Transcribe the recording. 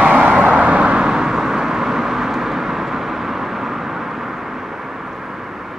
(no speech)